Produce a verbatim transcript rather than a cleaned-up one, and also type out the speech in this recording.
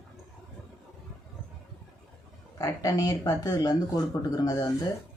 கரெக்டாக நேர் பார்த்து இதில் வந்து கோடு போட்டுக்கிறோங்க. அதை வந்து.